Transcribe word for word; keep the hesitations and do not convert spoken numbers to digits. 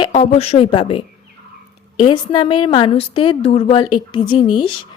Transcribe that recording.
অবশ্যই পাবে। এস নামের মানুষদের দুর্বল একটি জিনিস।